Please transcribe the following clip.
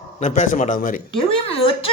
நான் பேச மாட்டேன் அது மாதிரி.